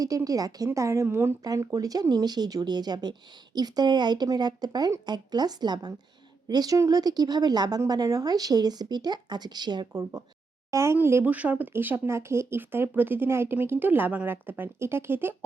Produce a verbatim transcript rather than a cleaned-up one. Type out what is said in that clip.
আইটেমটি রাখেন তাহলে মন প্রাণ কলিজা নিমেষেই জুড়িয়ে যাবে। ইফতারের আইটেমে রাখতে পারেন এক গ্লাস লাবাং। রেস্টুরেন্টগুলোতে কীভাবে লাবাং বানানো হয় সেই রেসিপিটা আজকে শেয়ার করব। ট্যাং, লেবুর শরবত এসব না খেয়ে ইফতারের প্রতিদিনের আইটেমে কিন্তু লাবাং রাখতে পারেন। এটা খেতে।